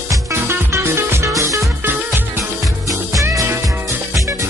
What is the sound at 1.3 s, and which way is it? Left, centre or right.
Music, right.